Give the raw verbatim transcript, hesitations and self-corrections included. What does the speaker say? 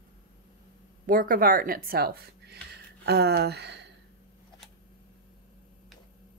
Work of art in itself. Uh,